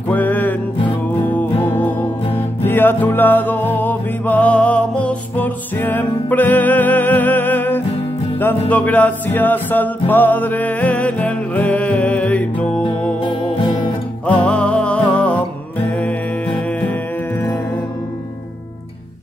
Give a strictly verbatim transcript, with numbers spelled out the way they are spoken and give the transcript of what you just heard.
Encuentro y a tu lado vivamos por siempre, dando gracias al Padre en el reino. Amén.